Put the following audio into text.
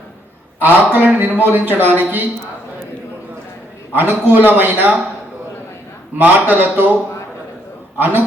ఆకలిని నిర్మూలించడానికి అనుకూలమైన మాటలతో.